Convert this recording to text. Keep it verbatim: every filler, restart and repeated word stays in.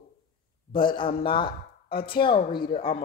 But I'm not a tarot reader. I'm